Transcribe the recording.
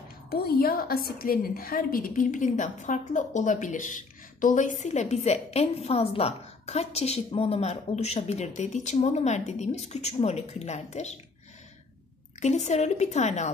Bu yağ asitlerinin her biri birbirinden farklı olabilir. Dolayısıyla bize en fazla kaç çeşit monomer oluşabilir dediği için monomer dediğimiz küçük moleküllerdir. Gliserolü bir tane aldım.